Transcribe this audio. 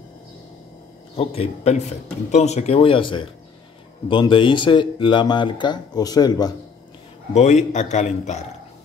Ok, perfecto. Entonces, ¿qué voy a hacer? Donde hice la marca, observa, voy a calentar.